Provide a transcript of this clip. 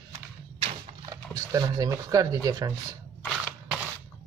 इस तरह से मिक्स कर दीजिए फ्रेंड्स।